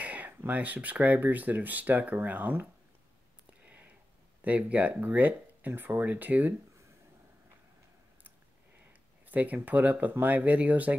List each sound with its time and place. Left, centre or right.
0.0 s speech: right
3.6 s a sound: right
4.4 s speech: centre
9.3 s speech: right